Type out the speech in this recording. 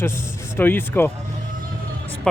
Stoisko z